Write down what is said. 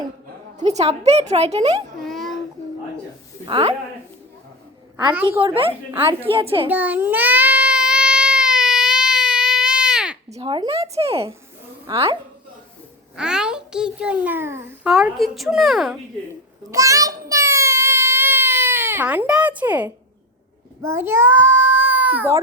তুমি চাপবে টয় ট্রেনে? আর আর কি করবে? আর কি আছে? ঝর্ণা আছে। আর? আর কিছু না। আর কিচ্ছু না। ঠান্ডা আছে। বড়। বড়।